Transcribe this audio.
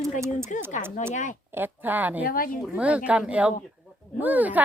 ก็ยืนคือกันเนาะยาย แอคท่านี่ แต่ว่ายืนคือกัน มือกำแอว มือ